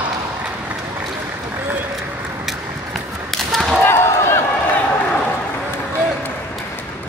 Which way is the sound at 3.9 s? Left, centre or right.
Left.